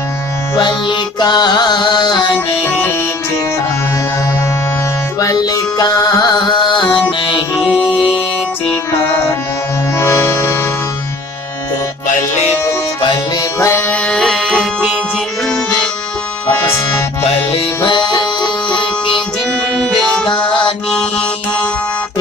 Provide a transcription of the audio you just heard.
पल का नहीं ठिकाना, पल का नहीं ठिकाना। तो पल पल भर की जिंदगी, वापस, पल भर की जिंदगानी।